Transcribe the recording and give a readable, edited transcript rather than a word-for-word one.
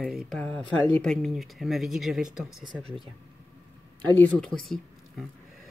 Elle est pas, enfin, elle n'est pas une minute. Elle m'avait dit que j'avais le temps, c'est ça que je veux dire. Ah, les autres aussi. Hein.